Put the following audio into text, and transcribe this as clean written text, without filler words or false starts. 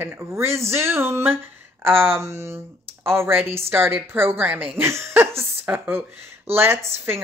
Resume already started programming. So let's finger.